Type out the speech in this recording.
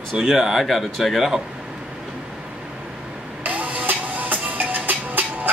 So yeah, I gotta check it out.